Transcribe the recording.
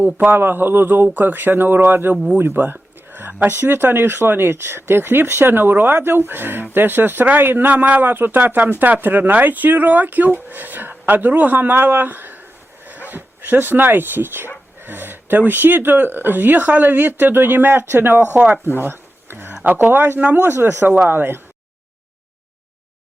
Упала голодовка, як ся не вродив бульба. А світа не йшло ніч. Та хліб ся не вродив, та сестра одна мала то та там та 13 років, а друга мала 16. Та всі з'їхали відти до Німеччини охотно, а когось на мус висилали.